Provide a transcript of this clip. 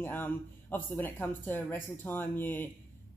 Obviously, when it comes to wrestle time, you